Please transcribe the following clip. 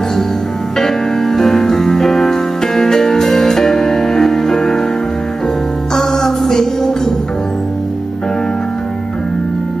Good. I feel good.